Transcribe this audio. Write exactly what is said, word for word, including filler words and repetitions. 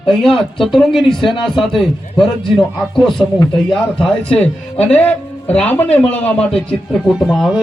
અહીંયા ચતુરંગીની સેના સાથે ભરતજીનો આખો સમૂહ તૈયાર થાય છે અને રામને મળવા માટે ચિત્રકૂટમાં આવે.